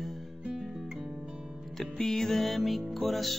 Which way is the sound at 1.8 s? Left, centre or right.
Centre.